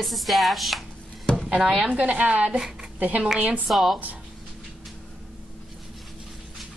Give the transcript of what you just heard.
This is Dash, and I am going to add the Himalayan salt.